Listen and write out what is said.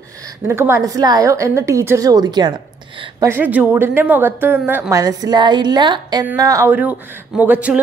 നിനക്ക് മനസ്സിലായോ എന്ന് ടീച്ചർ ചോദിക്കുകയാണ്. പക്ഷേ ജൂഡിന്റെ മുഖത്ത് നിന്ന് മനസ്സിലായില്ല എന്ന ആ ഒരു മുഖച്ചുളി.